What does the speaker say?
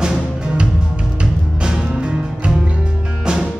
(no speech)